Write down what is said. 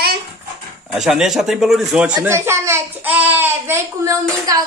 A Janete já tá em Belo Horizonte, né? Janete, vem comer um mingau.